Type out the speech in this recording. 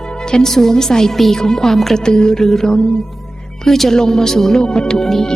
ฉันสวมใส่ปีกของความกระตือรือร้น เพื่อจะลงมาสู่โลกวัตถุนี้